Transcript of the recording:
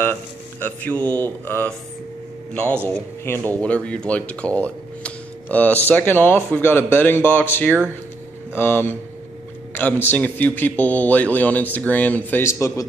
A fuel nozzle, handle, whatever you'd like to call it. Second off, we've got a bedding box here. I've been seeing a few people lately on Instagram and Facebook with